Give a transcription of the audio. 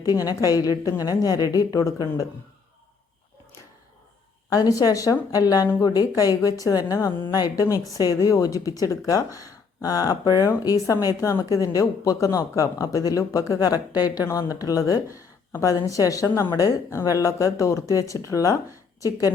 ഇങ്ങനെ കയ്യിലിട്ട് ഇങ്ങനെ ഞെരടി ഇട്ട് കൊടുക്കുന്നുണ്ട്. അതിനുശേഷം എല്ലാവരും കൂടി കൈ വെച്ച് തന്നെ നന്നായിട്ട് മിക്സ് ചെയ്ത് യോജിപ്പിച്ചെടുക്കുക. അപ്പോഴും ഈ സമയത്ത് നമുക്കിതിന്റെ ഉപ്പൊക്കെ നോക്കാം. അപ്പോൾ ഇതിൽ ഉപ്പൊക്കെ കറക്റ്റായിട്ടാണ് വന്നിട്ടുള്ളത്. അപ്പോൾ അതിന് ശേഷം നമ്മുടെ വെള്ളമൊക്കെ തോർത്തി വെച്ചിട്ടുള്ള ചിക്കൻ.